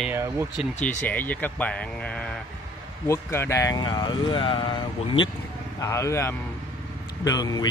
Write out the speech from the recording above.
Quốc xin chia sẻ với các bạn, Quốc đang ở quận Nhất, ở đường Nguyễn.